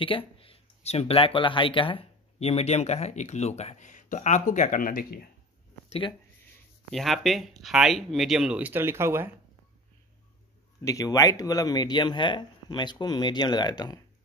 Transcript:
ठीक है, इसमें ब्लैक वाला हाई का है, ये मीडियम का है, एक लो का है। तो आपको क्या करना है, देखिए, ठीक है, यहाँ पे हाई मीडियम लो इस तरह लिखा हुआ है। देखिए वाइट वाला मीडियम है, मैं इसको मीडियम लगा देता हूँ।